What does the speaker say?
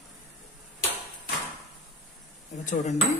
చూడండి.